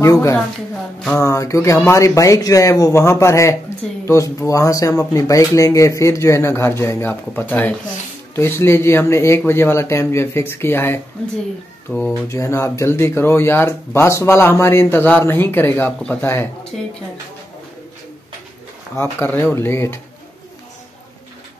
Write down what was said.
New घर। हाँ, क्योंकि हमारी बाइक जो है वो वहाँ पर है, तो वहाँ से हम अपनी बाइक लेंगे, फिर जो है ना घर जाएंगे, आपको पता है। तो इसलिए जी हमने 1 बजे वाला टाइम जो है फिक्स किया है जी। तो जो है ना आप जल्दी करो यार, बस वाला हमारी इंतजार नहीं करेगा, आपको पता है। ठीक है। आप कर रहे हो लेट।